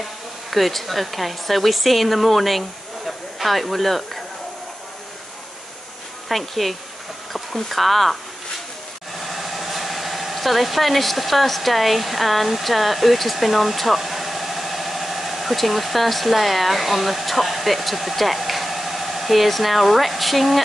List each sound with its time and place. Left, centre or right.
0.0 s speech: centre
6.2 s speech: centre
9.2 s speech: centre